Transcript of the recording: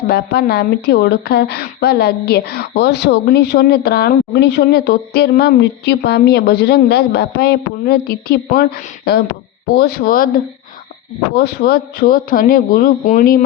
બાપા નામેથી ઓળખાવા લાગ્યા. વર્ષ 1993 1973માં મૃત્યુ પામ્યા. બજરંગદાસ બાપાએ પુણ્યતિથિ પણ પોષ વદ ચોથ અને ગુરુ પૂર્ણિમા.